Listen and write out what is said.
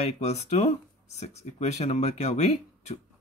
Equals to 6। Equation number क्या हो गई? 2।